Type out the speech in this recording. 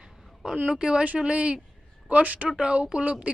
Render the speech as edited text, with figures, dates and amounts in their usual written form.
অন্য কেউ আসলে এই কষ্টটা উপলব্ধি।